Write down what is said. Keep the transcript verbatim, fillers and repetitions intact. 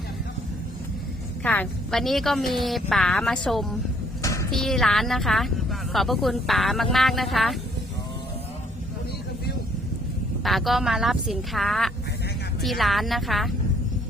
ค่ะ วันนี้ก็มีป๋ามาชม ที่ร้านนะคะ ขอบพระคุณป๋ามาก ๆนะคะ ป๋าก็มารับสินค้า ที่ร้านนะคะ